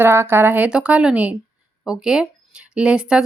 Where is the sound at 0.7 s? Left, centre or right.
Centre.